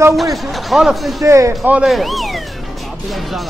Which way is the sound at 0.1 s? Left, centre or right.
Centre.